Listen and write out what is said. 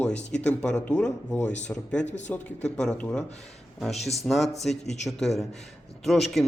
Вологість і температура, вологість 45%, температура 16,4. Трошки.